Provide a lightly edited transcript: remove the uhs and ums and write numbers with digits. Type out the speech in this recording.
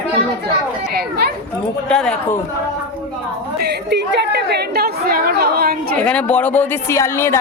মুখটা দেখো। তিন চারটে ব্যান্ড আসছে, আমার বাবা আনছে। এখানে বড় বৌদি শিয়াল নিয়ে।